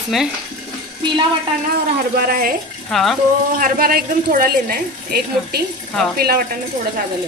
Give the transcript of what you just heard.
इसमें पीला वटाना और हरभरा है। तो हरभरा एकदम थोड़ा लेना है, एक मुट्ठी। और पीला वटाना थोड़ा ज्यादा लेना।